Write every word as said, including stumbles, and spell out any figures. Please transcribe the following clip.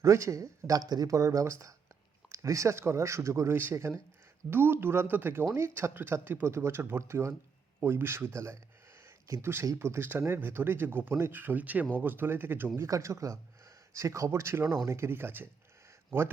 রয়েছে ডাক্তারি পড়ার ব্যবস্থা, রিসার্চ করার সুযোগও রয়েছে এখানে। দূর দূরান্ত থেকে অনেক ছাত্রছাত্রী প্রতি বছর ভর্তি হন ওই বিশ্ববিদ্যালয়ে। কিন্তু সেই প্রতিষ্ঠানের ভেতরে যে গোপনে চলছে মগজধোলাই থেকে জঙ্গি কার্যকলাপ, সে খবর ছিল না অনেকেরই কাছে। গত।